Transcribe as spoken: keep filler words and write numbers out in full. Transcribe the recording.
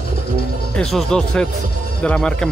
Esos dos sets de la marca.